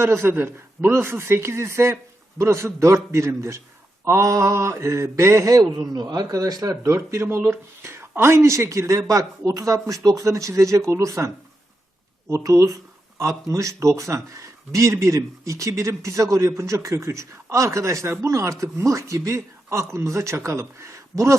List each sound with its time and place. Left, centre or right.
0.0 s speech: right
6.8 s speech: right
12.3 s speech: right
13.1 s speech: right